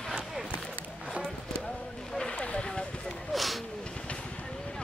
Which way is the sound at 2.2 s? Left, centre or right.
Left.